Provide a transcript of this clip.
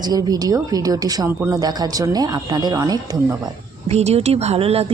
আজকের ভিডিওটি সম্পূর্ণ দেখার জন্যে আপনাদের অনেক ধন্যবাদ। ভিডিওটি ভালো লাগলে।